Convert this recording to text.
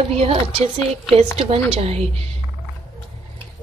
जब यह अच्छे से एक पेस्ट बन जाए।